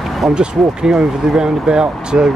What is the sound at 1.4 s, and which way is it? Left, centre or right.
Speech, right.